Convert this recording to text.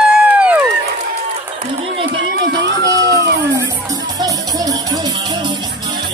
Seguimos, seguimos, seguimos. ¡Hey, hey, hey, hey!